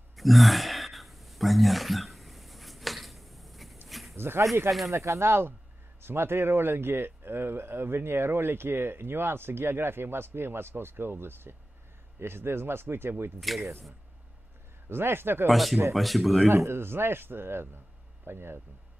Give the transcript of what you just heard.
Ай, понятно. Заходи ко мне на канал, смотри ролики, вернее, ролики «Нюансы географии Москвы и Московской области». Если ты из Москвы, тебе будет интересно. Знаешь, что такое в Москве? Спасибо, Спасибо, зайду. Знаешь, что это? Понятно.